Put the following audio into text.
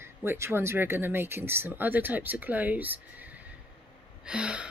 which ones we're going to make into some other types of clothes.